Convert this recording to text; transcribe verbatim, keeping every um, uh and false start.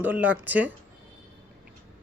লাগছে।